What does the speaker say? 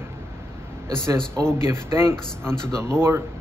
It says, "Oh, give thanks unto the Lord,